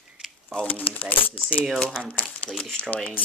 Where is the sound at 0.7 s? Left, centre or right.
Left.